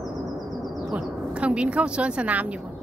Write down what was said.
พุ้น เครื่องบินเขาสวนสนามอยู่พุ้น